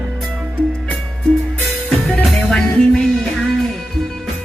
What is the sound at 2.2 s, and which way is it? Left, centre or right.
Music, centre.